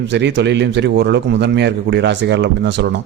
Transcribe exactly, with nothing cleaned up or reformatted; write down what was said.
சரி தொழிலையும் சரி ஓரளவுக்கு முதன்மையாக இருக்கக்கூடிய ராசிக்காரர்கள் அப்படின்னு தான் சொல்லணும்.